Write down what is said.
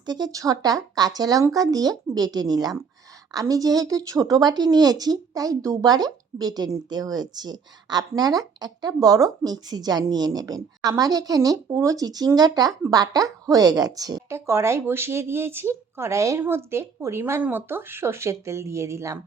থেকে 6টা কাঁচা লঙ্কা দিয়ে বেটে নিলাম। আমি যেহেতু ছোটো বাটি নিয়েছি তাই দুবারে বেটে নিতে হয়েছে। আপনারা একটা বড় মিক্সি জার নিয়ে নেবেন। আমার এখানে পুরো চিচিঙ্গাটা বাটা হয়ে গেছে। একটা কড়াই বসিয়ে দিয়েছি। কড়াইয়ের মধ্যে পরিমাণ মতো সর্ষের তেল দিয়ে দিলাম।